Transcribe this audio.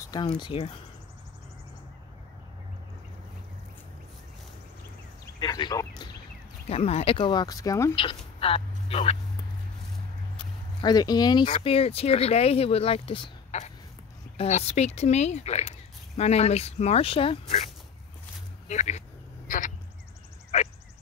Stones here. Got my Echovox going. Are there any spirits here today who would like to speak to me? My name is Marsha.